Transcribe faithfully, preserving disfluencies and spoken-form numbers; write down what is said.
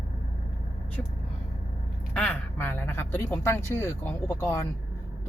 ชึบ อ่ามาแล้วนะครับ ตัวนี้ผมตั้งชื่อของอุปกรณ์